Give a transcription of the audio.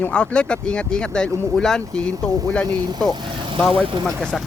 Yung outlet at ingat-ingat dahil umuulan, hihinto, uulan, hihinto. Bawal po magkasakit.